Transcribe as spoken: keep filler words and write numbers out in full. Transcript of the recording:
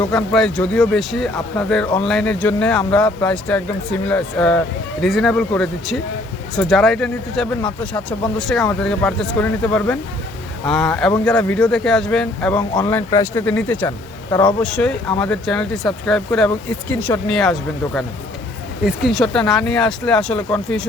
দোকান প্রাইস যদিও বেশি, আপনাদের অনলাইনের জন্য আমরা প্রাইসটা একদম সিমিলার রিজনেবল করে দিচ্ছি। সো যারা এটা নিতে চাইবেন, মাত্র সাতশো পঞ্চাশ টাকা আমাদেরকে পারচেস করে নিতে পারবেন। এবং যারা ভিডিও দেখে আসবেন এবং অনলাইন প্রাইসটাতে নিতে চান, তারা অবশ্যই আমাদের চ্যানেলটি সাবস্ক্রাইব করে এবং স্ক্রিনশট নিয়ে আসবেন দোকানে। স্ক্রিনশটটা না নিয়ে আসলে আসলে কনফিউশন।